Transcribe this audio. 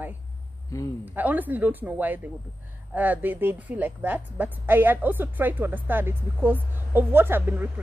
I honestly don't know why they'd feel like that, but I had also tried to understand it's because of what I've been.